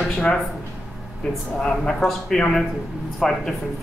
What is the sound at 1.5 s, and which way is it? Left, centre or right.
Speech, centre.